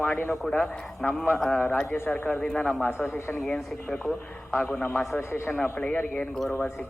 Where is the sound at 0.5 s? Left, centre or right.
Left.